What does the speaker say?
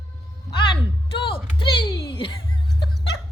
1 2 3।